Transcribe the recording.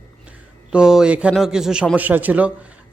তো এখানেও কিছু সমস্যা ছিল।